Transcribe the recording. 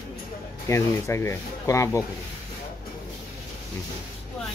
15 000 chaque weer, courant bokku ci.